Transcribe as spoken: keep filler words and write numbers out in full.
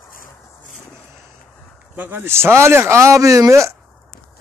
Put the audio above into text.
Bak Ali. Salih abimi.